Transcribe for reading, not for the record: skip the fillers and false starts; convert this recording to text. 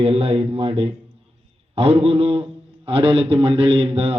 ಎಲ್ಲ ಇದು ಮಾಡಿ ಅವ್ರಿಗೂ ಆಡಳಿತ ಮಂಡಳಿಯಿಂದ.